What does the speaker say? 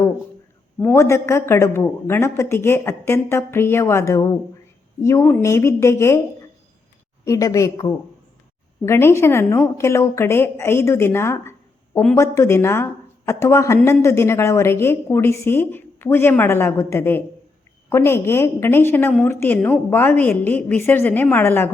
ಮೋದಕ, ಕಡುಬು ಗಣಪತಿಗೆ ಅತ್ಯಂತ ಪ್ರಿಯವಾದವು. ಇವು ನೈವೇದ್ಯಕ್ಕೆ ಇಡಬೇಕು. ಗಣೇಶನನ್ನು ಕೆಲವು ಕಡೆ 5 ದಿನ, 9 ದಿನ ಅಥವಾ 11 ದಿನಗಳವರೆಗೆ ಕೂಡಿಸಿ ಪೂಜೆ ಮಾಡಲಾಗುತ್ತದೆ. ಕೊನೆಗೆ ಗಣೇಶನ ಮೂರ್ತಿಯನ್ನು ಬಾವಿಯಲ್ಲಿ ವಿಸರ್ಜನೆ ಮಾಡಲಾಗುತ್ತದೆ.